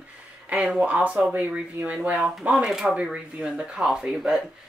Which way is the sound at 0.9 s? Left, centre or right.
Right.